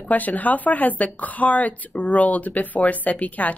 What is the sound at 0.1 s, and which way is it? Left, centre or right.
Speech, left.